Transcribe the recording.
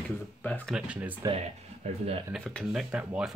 Because the best connection is there, over there, and if I connect that Wi-Fi